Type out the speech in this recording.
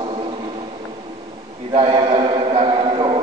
Bidai kami tu.